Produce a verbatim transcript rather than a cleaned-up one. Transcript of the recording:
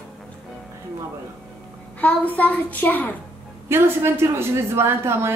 الحين ما بلا. ها وساخة شهر. يلا شوف انت روحي شيلي الزبالة، انت ما.